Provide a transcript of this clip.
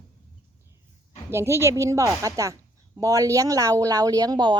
อย่างที่ยายพินบอกอะจ้ะบอลเลี้ยงเราเราเลี้ยงบอ